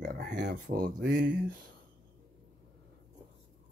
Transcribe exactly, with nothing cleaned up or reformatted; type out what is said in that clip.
Got a handful of these.